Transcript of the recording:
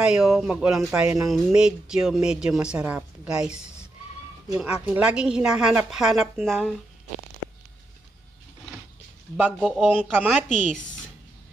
Tayo, mag-ulam tayo ng medyo, medyo masarap, guys. Yung aking laging hinahanap-hanap na bagoong kamatis.